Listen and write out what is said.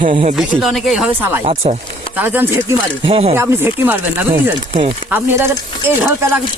দেখি। সাইকেলটা অনেকে এইভাবে চালায়। আচ্ছা। তাহলে যখন ঝেঁকি মারে, আপনি ঝেঁকি মারবেন না, বুঝছেন? আপনি এটাকে এইভাবে পেলা।